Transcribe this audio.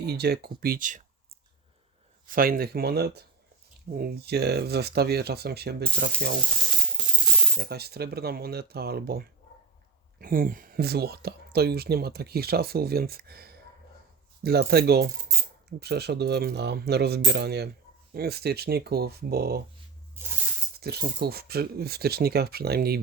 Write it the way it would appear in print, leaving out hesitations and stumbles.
Idzie kupić fajnych monet, gdzie w zestawie czasem się by trafiał jakaś srebrna moneta albo złota. To już nie ma takich czasów, więc dlatego przeszedłem na rozbieranie styczników, bo w stycznikach przynajmniej.